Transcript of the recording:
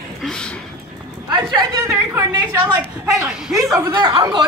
I tried to do the coordination. I'm like, hang on, he's over there, I'm going.